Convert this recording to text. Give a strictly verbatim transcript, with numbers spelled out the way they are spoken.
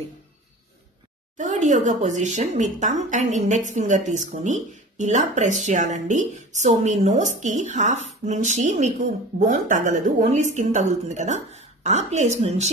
Third yoga position, me thumb and index finger తీసుకుని ఇలా press చేయాలండి. సో మీ నోస్ కి హాఫ్ నుంచి మీకు బోన్ తగలదు, ఓన్లీ స్కిన్ తగులుతుంది కదా, ఆ ప్లేస్ నుంచి.